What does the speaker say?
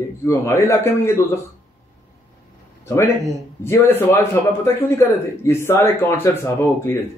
क्योंकि हमारे इलाके में ये दोज़ख, समझ लें। ये वाले सवाल सहाबा पता क्यों नहीं कर रहे थे? ये सारे कॉन्सेप्ट सहाबा को क्लियर थे।